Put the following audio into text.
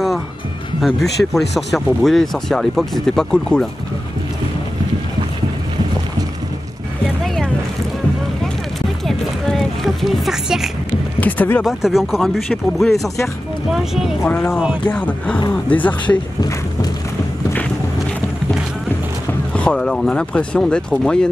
Un bûcher pour les sorcières, pour brûler les sorcières. À l'époque, ils étaient pas cool cool. Hein. Là-bas, il y a en fait un truc pour chauffer les sorcières. Qu'est-ce que t'as vu là-bas? T'as vu encore un bûcher pour brûler les sorcières? Pour manger les Oh là là, regarde, oh, des archers. Oh là là, on a l'impression d'être au Moyen